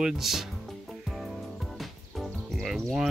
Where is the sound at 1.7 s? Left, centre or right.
Centre.